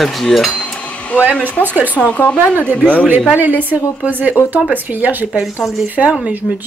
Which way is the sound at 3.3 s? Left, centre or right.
Right.